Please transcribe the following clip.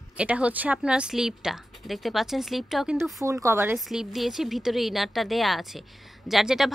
এটা হচ্ছে আপনার স্লিভটা দেখতে পাচ্ছেন, স্লিভটাও কিন্তু ফুল কভারের স্লিভ দিয়েছি, ভিতরে ইনারটা দেয়া আছে। যার যেটা।